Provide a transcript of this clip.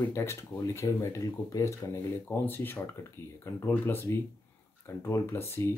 Text को, लिखे हुए मटेरियल को पेस्ट करने के लिए कौन सी शॉर्टकट की है? Control plus V, control plus C,